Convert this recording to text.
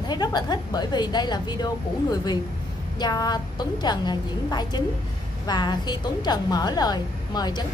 Thấy rất là thích bởi vì đây là video của người Việt do Tuấn Trần diễn vai chính, và khi Tuấn Trần mở lời mời Trấn.